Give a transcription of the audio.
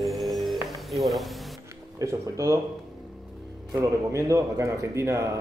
Y bueno, eso fue todo. Yo lo recomiendo. Acá en Argentina.